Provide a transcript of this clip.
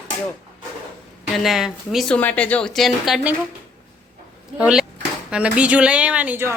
જો, અને મીસુ માટે જો ચેન કાઢ નાખો હવે. અને બીજું લઈ આવવાની જો.